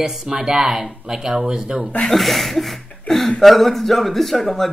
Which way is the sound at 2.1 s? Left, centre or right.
Centre.